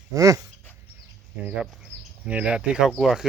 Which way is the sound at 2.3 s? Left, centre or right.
Centre.